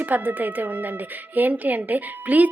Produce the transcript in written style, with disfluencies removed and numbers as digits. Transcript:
పద్ధతి అయితే ఉందండి. ఏంటి అంటే ప్లీజ్.